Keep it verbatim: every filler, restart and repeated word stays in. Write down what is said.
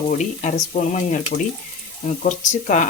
പൊടി, അര സ്പൂൺ മഞ്ഞൾപ്പൊടി, കുറച്ച്.